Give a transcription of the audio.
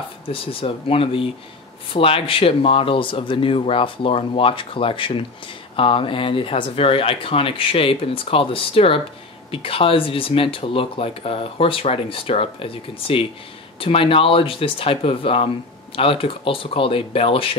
This is one of the flagship models of the new Ralph Lauren watch collection, and it has a very iconic shape, and it's called the Stirrup because it is meant to look like a horse riding stirrup, as you can see. To my knowledge, this type of, I like to also call it a bell shape.